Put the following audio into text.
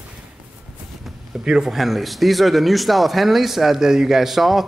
The beautiful Henleys. These are the new style of Henleys that you guys saw.